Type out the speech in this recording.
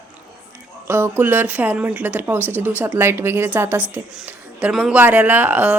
Cooler fan म्हटलं तर पावसाच्या दिवसात लाईट वगैरे जात असते, तर मग वाऱ्याला.